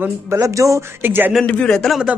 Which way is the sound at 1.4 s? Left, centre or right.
Left.